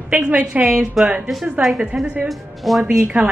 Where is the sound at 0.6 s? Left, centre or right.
Centre.